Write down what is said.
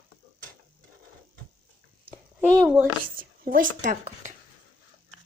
І ось так от.